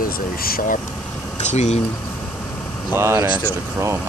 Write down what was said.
Is a sharp, clean. A lot of extra chrome.